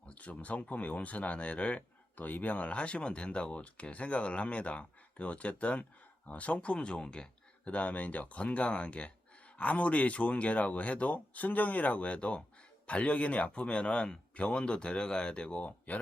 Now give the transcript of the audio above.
좀 성품이 온순한 애를 또 입양을 하시면 된다고 이렇게 생각을 합니다. 그리고 어쨌든 성품 좋은 개, 그 다음에 이제 건강한 개, 아무리 좋은 개라고 해도 순종이라고 해도 반려견이 아프면은 병원도 데려가야 되고 여러.